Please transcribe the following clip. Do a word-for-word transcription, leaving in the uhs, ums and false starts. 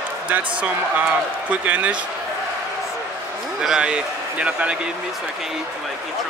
That's some uh, quick energy that I that Natalia gave me so I can eat like.